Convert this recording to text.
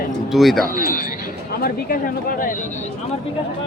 দুই দাঁত। আমার বিকাশ। আমার বিকাশ।